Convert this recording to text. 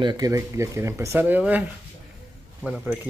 Ya quiere empezar a llover. Bueno, pero aquí.